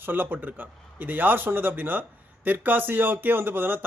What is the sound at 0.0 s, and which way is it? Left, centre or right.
A man's voice, right.